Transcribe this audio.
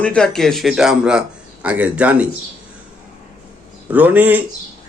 রনিটাকে সেটা আমরা আগে জানি। রনি।